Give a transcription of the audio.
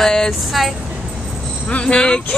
Liz. Hi. Hey.